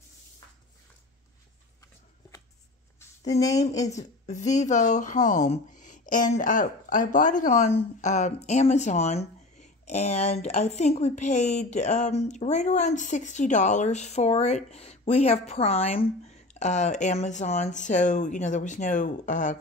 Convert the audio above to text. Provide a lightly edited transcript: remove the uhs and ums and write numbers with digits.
The name is VIVOHOME, and I bought it on Amazon, and I think we paid right around $60 for it. We have Prime Amazon, so you know there was no